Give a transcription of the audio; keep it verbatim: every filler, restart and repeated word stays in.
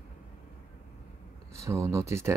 So notice that.